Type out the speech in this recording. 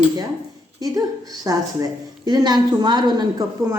ಇದು ಸಾಸಿವೆ. ಇದು ನಾನು ಸುಮಾರು ಒಂದೊಂದು ಕಪ್ಪು.